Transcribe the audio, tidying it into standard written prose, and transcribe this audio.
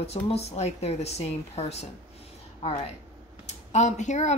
It's almost like they're the same person. All right. Here I'm